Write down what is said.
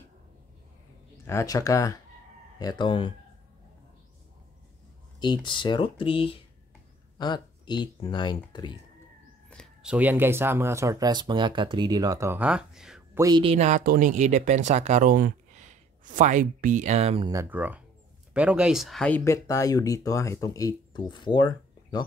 At saka itong 803 at 893. So yan guys ha, mga sortres, mga ka-3D Lotto ha. Pwede na ito ning idepensa karong 5 PM na draw. Pero guys, high bet tayo dito ha, itong 824, no?